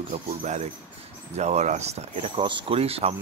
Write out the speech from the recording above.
দুর্গাপুর ব্যারেক যাওয়ার রাস্তা, এটা ক্রস করেই সামনে।